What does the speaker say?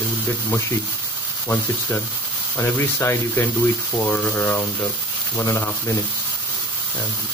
It will get mushy once it's done. On every side you can do it for around 1.5 minutes. And